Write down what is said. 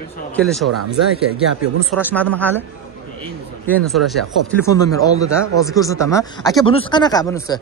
Kelishaveramiz, aka, gap yo'q. Buni so'rashmadimi hali? Endi so'rashyapti. Xo'p, telefon nomer oldida, hozir ko'rsataman. Aka, bunisi qanaqa bunisi?